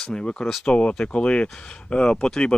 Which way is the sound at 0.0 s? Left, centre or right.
Centre.